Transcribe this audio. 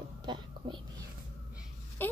Back, maybe.